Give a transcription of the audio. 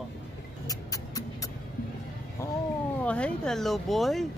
Oh, hey there, little boy.